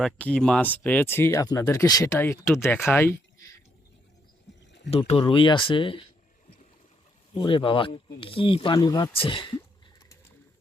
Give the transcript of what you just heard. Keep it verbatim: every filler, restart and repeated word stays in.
কি মাছ পেয়েছি আপনাদেরকে সেটাই একটু দেখাই। দুটো রুই আছে। ওরে বাবা, কি পানি পাচ্ছে।